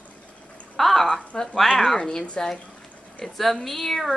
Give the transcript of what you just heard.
Ah, wow. There's a mirror on the inside. It's a mirror.